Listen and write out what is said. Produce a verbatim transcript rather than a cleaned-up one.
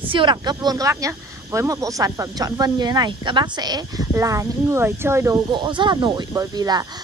Siêu đẳng cấp luôn các bác nhé. Với một bộ sản phẩm trọn vân như thế này, các bác sẽ là những người chơi đồ gỗ rất là nổi, bởi vì là.